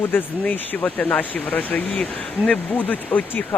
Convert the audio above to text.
Буде знищувати наші врожаї, не будуть оті.